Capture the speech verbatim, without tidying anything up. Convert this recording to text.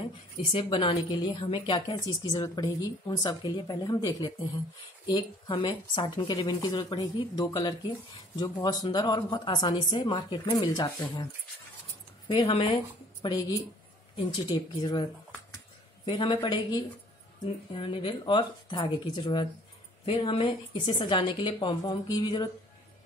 इसे बनाने के लिए हमें क्या क्या चीज़ की ज़रूरत पड़ेगी उन सब के लिए पहले हम देख लेते हैं। एक, हमें साटन के रिबन की ज़रूरत पड़ेगी दो कलर के, जो बहुत सुंदर और बहुत आसानी से मार्केट में मिल जाते हैं। फिर हमें पड़ेगी इंची टेप की ज़रूरत, फिर हमें पड़ेगी निडल और धागे की ज़रूरत, फिर हमें इसे सजाने के लिए पॉम पॉम की भी ज़रूरत।